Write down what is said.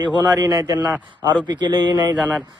होणारही नाही, त्यांना आरोपी केलेही नाही जाणार.